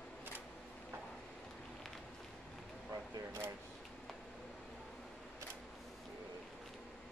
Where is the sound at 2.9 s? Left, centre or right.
Right.